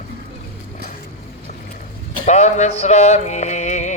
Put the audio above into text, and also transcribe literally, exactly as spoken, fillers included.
Pan z wami.